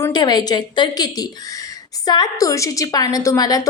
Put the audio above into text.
ठेवायचे आहेत. तर किती? 7 तुळशीची पानं तुम्हाला.